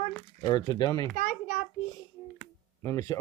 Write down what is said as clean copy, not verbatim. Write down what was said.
Or it's a dummy. Guys, I got pieces. Let me see.